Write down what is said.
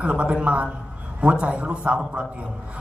เกิดมาเป็นมารหัวใจของลูกสาวของประเตียง